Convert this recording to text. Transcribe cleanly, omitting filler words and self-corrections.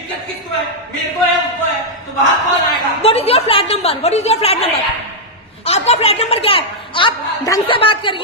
दिक्कत किसको है? मेरे को है, उसको है, तो बाहर कौन आएगा? What is your flat number? What is your flat number? आपका फ्लैट नंबर क्या है? आप ढंग से बात करिए।